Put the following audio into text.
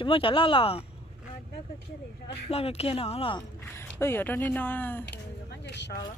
Chúng mình chả lo lò. Lo cái kia nó lò. Bây giờ cho nên nó.